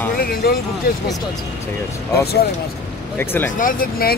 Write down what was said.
2 రోజులు బుక్ చేసుకోవచ్చు. చేయొచ్చు. Okay, excellent. Not that.